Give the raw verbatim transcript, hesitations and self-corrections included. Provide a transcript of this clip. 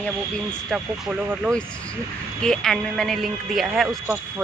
है वो भी इंस्टा को फॉलो कर लो, इसके एंड में मैंने लिंक दिया है, उसको आप।